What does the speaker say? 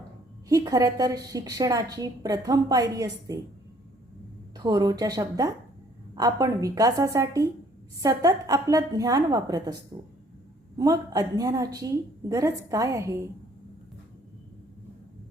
ही खरं तर शिक्षणाची प्रथम पायरी असते. थोरोच्या शब्दात, आपण विकासासाठी सतत आपलं ज्ञान वापरत असतो, मग अज्ञानाची गरज काय आहे?